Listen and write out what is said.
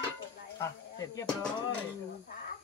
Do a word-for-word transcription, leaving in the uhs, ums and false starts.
อ่ะเสร็จเรียบร้อย